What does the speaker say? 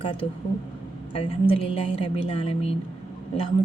வபரகாத்துஹு. அல்ஹம்துலில்லாஹி ரபில் ஆலமீன். அல்லாஹும்ம.